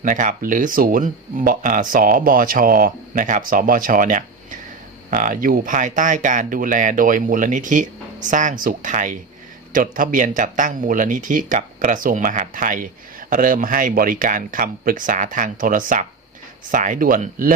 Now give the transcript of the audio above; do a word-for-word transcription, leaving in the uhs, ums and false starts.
นะครับหรือศูนย์บอ่าสบชนะครับสบชเนี่ย อาอยู่ภายใต้การดูแลโดยมูลนิธิสร้างสุขไทย จดทะเบียนจัดตั้งมูลนิธิกับกระทรวงมหาดไทย เริ่มให้บริการคำปรึกษาทางโทรศัพท์ สายด่วน